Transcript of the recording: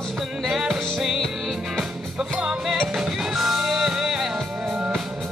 At the scene before I met you, yeah.